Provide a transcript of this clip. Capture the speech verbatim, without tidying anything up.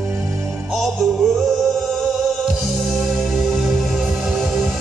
Of the world.